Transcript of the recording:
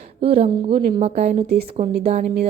రంగు నిమ్మకాయను తీసుకోండి. దాని మీద.